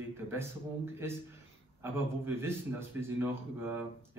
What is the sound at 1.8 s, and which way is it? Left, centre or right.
A man's voice, centre.